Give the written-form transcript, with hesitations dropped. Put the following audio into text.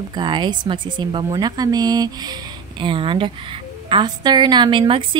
Guys, magsisimba muna kami. And after namin magsimba,